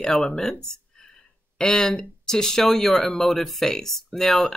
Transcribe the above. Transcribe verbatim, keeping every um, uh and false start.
Element and to show your emotive face. Now,